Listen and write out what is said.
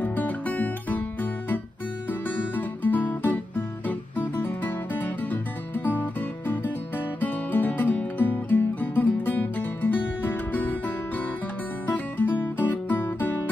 (no speech)